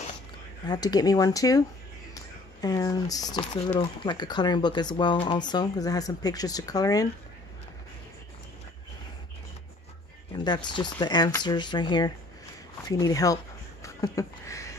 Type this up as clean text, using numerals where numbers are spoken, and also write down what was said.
I had to get me one too. And it's just a little, like a coloring book as well also, because it has some pictures to color in. And that's just the answers right here if you need help.